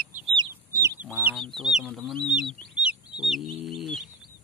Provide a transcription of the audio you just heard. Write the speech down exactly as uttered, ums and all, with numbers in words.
Uh, mantul teman-teman. Wih.